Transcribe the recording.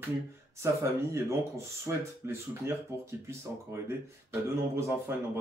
Sa famille, et donc on souhaite les soutenir pour qu'ils puissent encore aider de nombreux enfants et de nombreuses